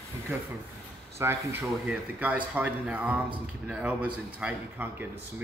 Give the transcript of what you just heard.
Be careful. Side control here. If the guy's hiding their arms and keeping their elbows in tight, you can't get a smooth.